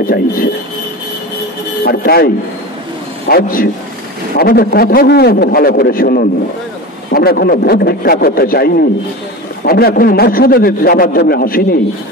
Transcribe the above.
চাইছে। আর তাই আজ আমাদের কথাগুলো ভালো করে শুনুন। আমরা কোনো ভোট ভিক্ষা করতে চাইনি, আমরা কোনো মর্যাদা দিতে যাবার জন্য আসিনি।